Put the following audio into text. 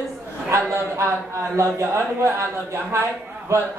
I love your underwear. I love your height, but.